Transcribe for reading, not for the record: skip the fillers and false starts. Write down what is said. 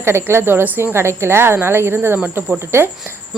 கிடைக்கல, துளசியும் கிடைக்கல. அதனால் இருந்ததை மட்டும் போட்டுட்டு.